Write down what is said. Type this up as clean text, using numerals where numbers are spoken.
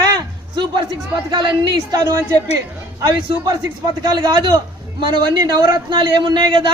Super 6 పథకాలన్నీ ఇస్తాను అని చెప్పి. అవి సూపర్ 6 పథకాలు కాదు, మనవన్నీ నవరత్నాలు ఏమున్నాయి కదా.